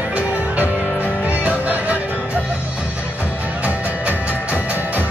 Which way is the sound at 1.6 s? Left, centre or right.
Right.